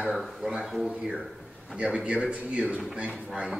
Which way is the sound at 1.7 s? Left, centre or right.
Right.